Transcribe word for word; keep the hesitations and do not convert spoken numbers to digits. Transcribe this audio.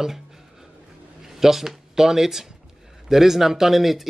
Just turn it. The reason I'm turning it